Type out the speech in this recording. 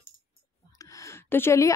तो चलिए।